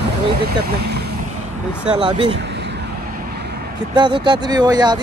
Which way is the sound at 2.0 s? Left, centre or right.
Centre.